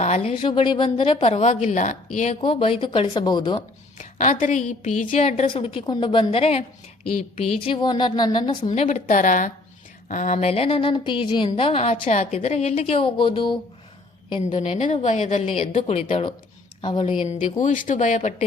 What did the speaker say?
College ಬಳಿ ಬಂದರೆ ಪರವಾಗಿಲ್ಲ, ಹೇಗೋ ಬೈದು ಕಳಿಸಬಹುದು. ಆದರೆ ಈ PG address ಹುಡುಕಿಕೊಂಡು ಬಂದರೆ ಈ PG owner ನನ್ನನ್ನು ಸುಮ್ಮನೆ ಬಿಡ್ತಾರಾ? ಆಮೇಲೆ ನನ್ನನ್ನು Pಜಿಯಿಂದ ಆಚೆ ಹಾಕಿದರೆ ಎಲ್ಲಿಗೆ ಹೋಗೋದು ಎಂದು ನೆನೆದು ಭಯದಲ್ಲಿ ಎದ್ದು ಕುಳಿತಳು. ಅವಳು ಎಂದಿಗೂ ಇಷ್ಟು ಭಯಪಟ್ಟಿ.